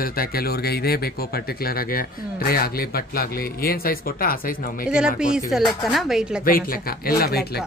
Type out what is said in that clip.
ಇರುತ್ತೆ. ಕೆಲವ್ರಿಗೆ ಇದೇ ಬೇಕು ಪರ್ಟಿಕ್ಯುಲರ್ ಆಗಿ, ಟ್ರೇ ಆಗ್ಲಿ ಬಟ್ಲಾಗ್ಲಿ, ಏನ್ ಸೈಜ್ ಕೊಟ್ಟ ಆ ಸೈಜ್ ನಾವು ಮೇಕಿಂಗ್. ಇದೆಲ್ಲ ಪೀಸ್ ಲೆಕ್ಕನ, ವೆಯ್ಟ್ ಲೆಕ್ಕ? ವೆಯ್ಟ್ ಲೆಕ್ಕ, ಎಲ್ಲ ವೆಯ್ಟ್ ಲೆಕ್ಕ.